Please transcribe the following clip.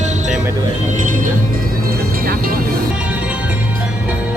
เต็มไปด้วย